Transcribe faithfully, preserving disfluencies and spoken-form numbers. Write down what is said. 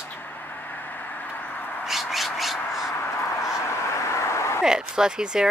At Fluffy's area.